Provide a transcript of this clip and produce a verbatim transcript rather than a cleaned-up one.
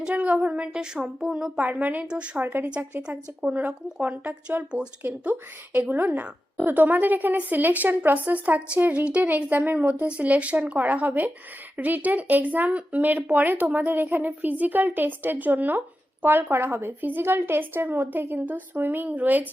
Central গভর্নমেন্টের সম্পূর্ণ permanent ও সরকারি চাকরি থাকছে, কোনো রকম কন্ট্রাকচুয়াল পোস্ট কিন্তু এগুলো না। তো তোমাদের এখানে সিলেকশন প্রসেস থাকছে, রিটেন এক্সামের মধ্যে সিলেকশন করা হবে। রিটেন এক্সামের পরে তোমাদের এখানে ফিজিক্যাল টেস্টের জন্য কল করা হবে। ফিজিক্যাল টেস্টের মধ্যে কিন্তু সুইমিং রয়েছে।